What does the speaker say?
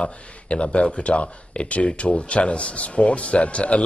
In Abeokuta, Etuh told Channels Sports that